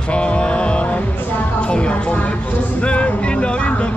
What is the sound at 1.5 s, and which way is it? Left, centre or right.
Speech, left.